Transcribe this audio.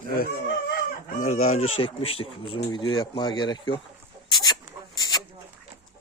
Evet. Bunları daha önce çekmiştik. Uzun video yapmaya gerek yok.